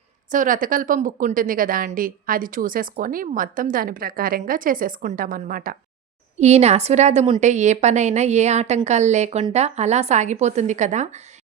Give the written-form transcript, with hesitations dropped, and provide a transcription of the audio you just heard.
So, రథకల్పం book ఉంటుంది కదా అండి, అది చూసేసుకొని మొత్తం దాని ప్రకారంగా చేసేసుకుంటామన్నమాట. ఈయన ఆశీర్వాదం ఉంటే ఏ పనైనా ఏ ఆటంకాలు లేకుండా అలా సాగిపోతుంది కదా.